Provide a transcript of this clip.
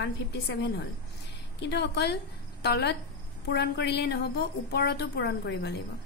157 হ'ল। কিন্তু অকল তলত পূৰণ কৰিলেই নহ'ব, ওপৰতো পূৰণ কৰিব লাগিব।